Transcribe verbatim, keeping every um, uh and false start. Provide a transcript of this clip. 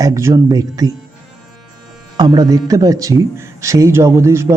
একজন ব্যক্তি। আমরা দেখতে পাচ্ছি সেই জগদীশবাবু।